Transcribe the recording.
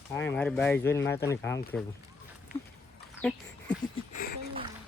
હા, મારી બાઈ જોઈને મારે તને કામ કેવું.